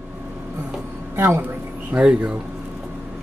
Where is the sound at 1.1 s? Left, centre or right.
Right.